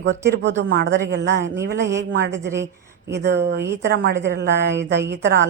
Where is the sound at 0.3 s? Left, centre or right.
Right.